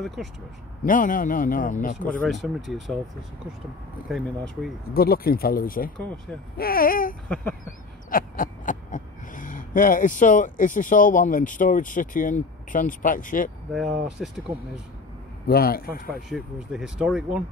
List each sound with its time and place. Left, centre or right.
0.0 s speech: centre
0.8 s speech: left
2.2 s speech: centre
4.8 s speech: left
7.6 s owl: left
13.7 s speech: centre
15.4 s speech: left
16.3 s speech: centre